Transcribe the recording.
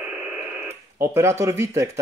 Operator Witek,